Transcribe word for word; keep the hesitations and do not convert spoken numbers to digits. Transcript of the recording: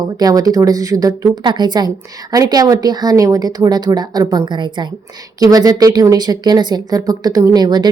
त्यावरती थोडंसं शुद्ध तूप टाकायचं आहे आणि त्यावरती हा नैवेद्य थोडा थोडा अर्पण करायचा आहे. किंवा जर ते ठेवणे शक्य नसेल तर फक्त तुम्ही नैवेद्य.